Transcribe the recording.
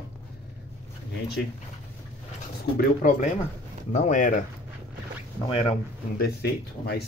A gente descobriu o problema, não era um defeito, mas